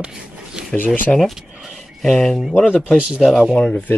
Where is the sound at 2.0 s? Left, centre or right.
Centre.